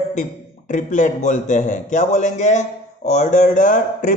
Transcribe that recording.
Triplet बोलते हैं। क्या बोलेंगे? ऑर्डर्ड।